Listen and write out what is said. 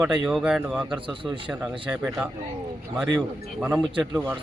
Yoga and walkers association Rangashaipeta మరియు మన ముచ్చట్లు.